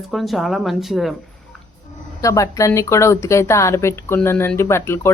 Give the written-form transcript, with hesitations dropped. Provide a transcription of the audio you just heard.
చేసుకోవడం చాలా మంచిది. ఇంకా బట్టలన్నీ కూడా ఉతికైతే ఆరబెట్టుకున్నానండి. బట్టలు కూడా.